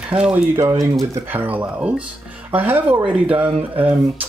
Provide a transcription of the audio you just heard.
How are you going with the parallels? I have already done